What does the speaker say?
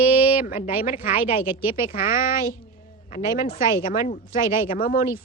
ม อันใดมันขายได้ก็เก็บไปขาย อันใดมันใช้ก็มันใช้ได้ก็มาโมดิ